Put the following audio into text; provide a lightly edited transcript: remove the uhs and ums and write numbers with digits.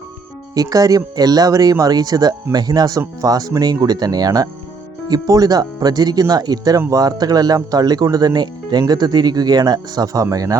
ഇക്കാര്യം എല്ലാവരെയും അറിയിച്ചത് മെഹ്നാസും ഫാസ്മിനയും കൂടി തന്നെയാണ്. ഇപ്പോൾ ഇതാ പ്രചരിക്കുന്ന ഇത്തരം വാർത്തകളെല്ലാം തള്ളിക്കൊണ്ട് തന്നെ രംഗത്തെത്തിയിരിക്കുകയാണ് സഫ മെഹ്നാസ്.